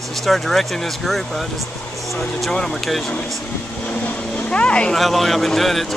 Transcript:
She started directing this group. I just decided to join them occasionally. Okay. I don't know how long I've been doing it.